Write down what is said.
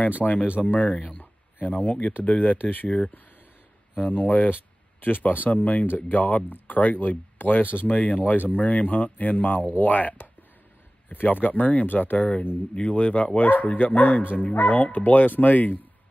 Slam is the Merriam, and I won't get to do that this year unless just by some means that God greatly blesses me and lays a Merriam hunt in my lap. If y'all got Merriams out there and you live out west where you got Merriams and you want to bless me,